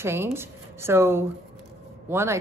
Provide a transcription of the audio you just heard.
Change. So one, I